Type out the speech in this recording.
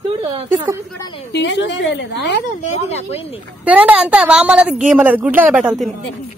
తీసుకో. తినండి అంతే, వామలేదు గీమలేదు, గుడ్లు పెట్టాలి తిని.